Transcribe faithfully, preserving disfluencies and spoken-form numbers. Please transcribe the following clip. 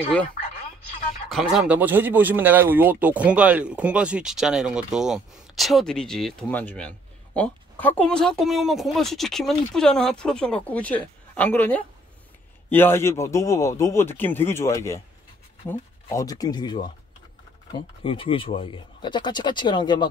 고요. 감사합니다. 뭐 저희 집 오시면 내가 요 또 공갈 공갈 스위치 있잖아. 이런 것도 채워드리지. 돈만 주면. 어? 갖고 오면 사갖고 오면 이거만 공갈 스위치 키면 이쁘잖아. 풀옵션 갖고, 그치? 안 그러냐? 이야, 이게 봐, 노보 봐. 노보 느낌 되게 좋아, 이게. 어? 아, 느낌 되게 좋아. 어? 되게 되게 좋아, 이게. 까짝까짝까짝한 게 막.